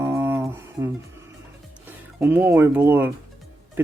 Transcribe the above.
Умовою було.